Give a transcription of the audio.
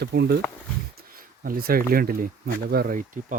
ഉണ്ട്. നല്ല സൈഡിൽ കണ്ടില്ലേ, നല്ല വെറൈറ്റി.